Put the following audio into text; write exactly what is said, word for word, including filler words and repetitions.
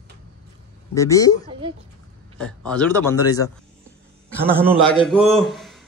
Baby. ए हजुर त भन्दो रहेछ। खाना खानु लागेको।